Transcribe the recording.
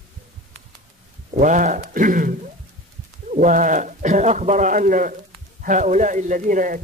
وأخبر أن هؤلاء الذين.